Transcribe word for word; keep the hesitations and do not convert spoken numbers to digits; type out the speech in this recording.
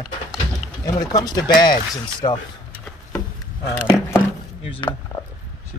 And when it comes to bags and stuff, um, here's a, see